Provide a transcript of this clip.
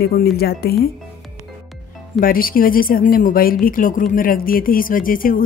को मिल जाते हैं। बारिश की वजह से हमने मोबाइल भी क्लोकरूम में रख दिए थे, इस वजह से।